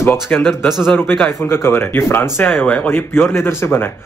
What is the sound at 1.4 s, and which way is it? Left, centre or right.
Speech, left.